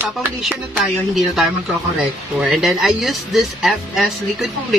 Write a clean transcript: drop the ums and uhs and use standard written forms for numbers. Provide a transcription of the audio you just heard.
Foundation na tayo, hindi na tayo magko-corrector. And then, I use this FS Liquid Foundation.